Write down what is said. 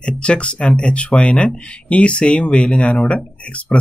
H X and H വൈനെ ഈ same വേയിൽ ഞാനിവിടെ എക്സ്പ്രസ്.